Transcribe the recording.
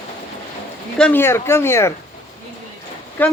Come here, come here. Come.